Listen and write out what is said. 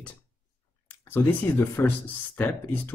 So this is the first step, is to